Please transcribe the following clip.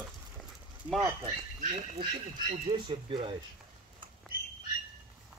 Мака, ну что ты у Джесси отбираешь?